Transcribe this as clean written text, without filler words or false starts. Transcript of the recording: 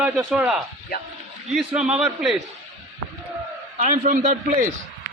Raja Chola. Yeah. He is from our place. I am from that place.